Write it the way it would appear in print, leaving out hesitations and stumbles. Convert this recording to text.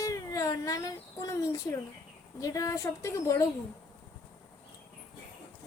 নামের কোনো মিল ছিল না, যেটা সব থেকে বড় ভুল।